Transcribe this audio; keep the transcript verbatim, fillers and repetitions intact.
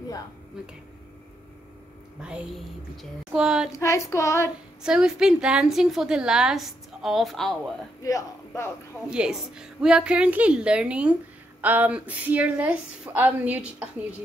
Yeah. Okay. Bye, bitches. Squad. Hi, squad. So we've been dancing for the last half hour. Yeah, about half. Yes. We are currently learning um Fearless um New G- uh, New.